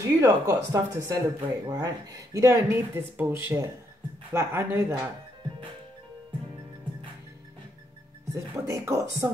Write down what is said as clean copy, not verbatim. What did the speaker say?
You lot got stuff to celebrate, right? You don't need this bullshit. Like, I know that. But they got some.